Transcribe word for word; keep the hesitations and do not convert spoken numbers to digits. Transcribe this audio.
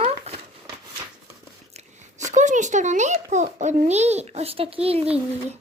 З кожної сторони по одній ось такій лінії.